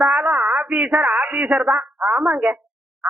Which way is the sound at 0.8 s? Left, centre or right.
Right.